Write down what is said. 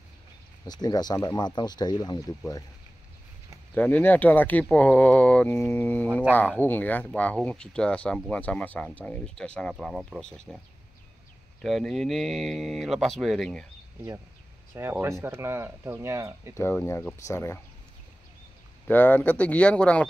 Mesti nggak sampai matang sudah hilang itu buahnya. Dan ini ada lagi pohon wahung ya. Wahung sudah sambungan sama sancang, ini sudah sangat lama prosesnya. Dan ini lepas wiring ya. Iya, saya press karena daunnya itu. Daunnya besar ya. Dan ketinggian kurang lebih